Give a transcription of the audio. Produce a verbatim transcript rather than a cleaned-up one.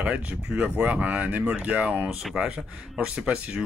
J'ai pu avoir un Emolga en sauvage. Alors je sais pas si j'ai